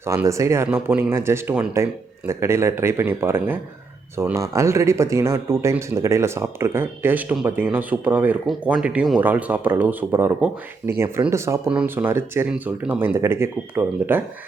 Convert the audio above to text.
So அந்த side யாருனா போனீங்கன்னா just one time இந்த கடையில் ட்ரை பண்ணி பாருங்கள். ஸோ நான் ஆல்ரெடி பார்த்தீங்கன்னா 2 டைம்ஸ் இந்த கடையில் சாப்பிட்ருக்கேன். டேஸ்ட்டும் பார்த்தீங்கன்னா சூப்பராகவே இருக்கும். குவான்டிட்டியும் ஒரு ஆள் சாப்பிட்ற அளவு சூப்பராக இருக்கும். இன்றைக்கி என் ஃப்ரெண்டு சாப்பிட்ணுன்னு சொன்னார். சரின்னு சொல்லிட்டு நம்ம இந்த கடைக்கே கூப்பிட்டு வந்துட்டேன்.